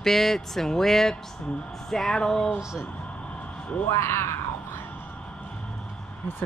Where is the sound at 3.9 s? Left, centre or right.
Left.